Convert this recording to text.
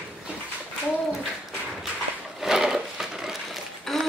Oh.